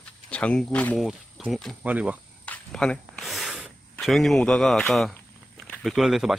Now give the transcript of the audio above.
장구 뭐 동아리 막 파네. 저 형님은 오다가 아까 맥도날드에서.